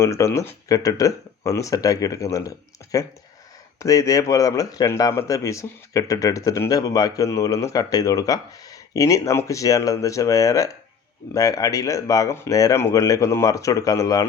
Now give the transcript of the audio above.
നൂലിട്ടൊന്ന് കെട്ടിട്ട് ഒന്ന് സെറ്റാക്കി എടുക്കുന്നുണ്ട്. ഓക്കെ, അപ്പോൾ ഇതേപോലെ നമ്മൾ രണ്ടാമത്തെ പീസും കെട്ടിട്ട് എടുത്തിട്ടുണ്ട്. അപ്പോൾ ബാക്കി ഒന്ന് നൂലൊന്ന് കട്ട് ചെയ്ത് കൊടുക്കാം. ഇനി നമുക്ക് ചെയ്യാനുള്ളത് എന്താ വെച്ചാൽ വേറെ അടിയിലെ ഭാഗം നേരെ മുകളിലേക്കൊന്ന് മറിച്ച് കൊടുക്കുക എന്നുള്ളതാണ്.